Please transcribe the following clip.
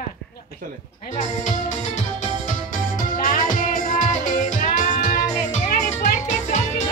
Échale. Ahí va. Dale, dale, dale. Pégale fuerte, Sofi.